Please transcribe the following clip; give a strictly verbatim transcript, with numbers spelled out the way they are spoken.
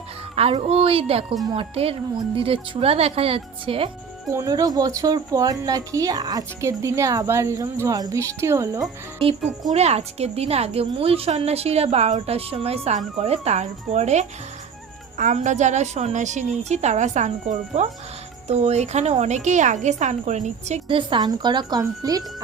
আর ওই দেখো মঠের মন্দিরের চূড়া দেখা যাচ্ছে। পনেরো বছর পর নাকি আজকের দিনে আবার এরম ঝড় বৃষ্টি হলো। এই পুকুরে আজকের দিনে আগে মূল সন্ন্যাসীরা বারোটার সময় স্নান করে, তারপরে আমরা যারা সন্ন্যাসী নিয়েছি তারা স্নান করব। তো এখানে অনেকেই আগে স্নান করে নিচ্ছে। স্নান করা কমপ্লিট।